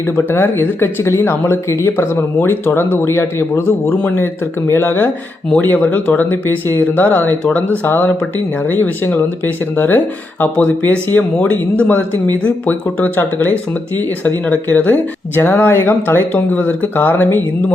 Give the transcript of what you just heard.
ஈடுபட்டனர். எதிர்க்கட்சிகளின் அமலுக்கு இடையே பிரதமர் மோடி தொடர்ந்து உரையாற்றிய பொழுது ஒரு மணி நேரத்திற்கு மேலாக மோடி அவர்கள் தொடர்ந்து பேசியிருந்தார். அதனைத் தொடர்ந்து சனாதனம் பற்றி நிறைய விஷயங்கள் பேசியிருந்தார். அப்போது பேசிய மோடி, இந்து மதத்தின் மீது பொய்க் குற்றச்சாட்டுகளை சுமத்தி சதி நடக்கிறது. ஜனநாயகம் தலை தோங்குவதற்கு காரணமே இந்து.